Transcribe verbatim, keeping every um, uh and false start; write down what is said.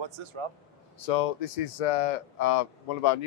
What's this, Rob? So this is uh, uh, one of our new.